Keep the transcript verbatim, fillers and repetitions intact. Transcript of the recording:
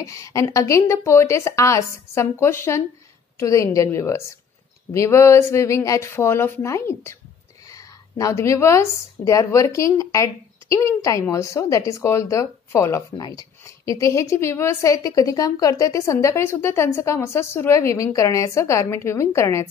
And again the poetess asks some question to the Indian weavers. Weavers weaving at fall of night. Now the weavers, they are working at evening time also, that is called the fall of night. इथे हे जे weavers आहेत ते कधी काम करतात? ते संध्याकाळी सुद्धा त्यांचं काम असंच सुरू आहे विविंग करण्याचं, गार्मेंट विविंग करण्याचं.